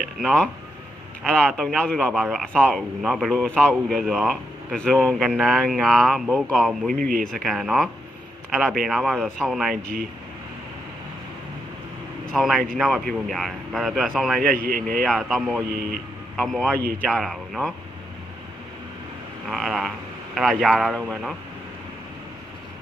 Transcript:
နော်အဲ့ဒါတုံညဆိုတော့ဘာလို့အဆောက်အဦနော်ဘလို့အဆောက်အဦလဲဆိုတော့ပဇွန်ကနန်းငါမုတ်ကောင်မွေးမြူရေးစခန်းနော်အဲ့ဒါဘယ်နားမှာဆိုဆောင်းနိုင်ကြီးဆောင်းနိုင်ကြီးနောက်မှာဖြစ်ဖို့များတယ်။ဘာလို့သူကဆောင်းနိုင်ရဲ့ရေအမြဲရတောင်မော်ရေတောင်မော်ကရေကြတာပေါ့နော်။နော်အဲ့ဒါရာတာတော့မယ်နော်။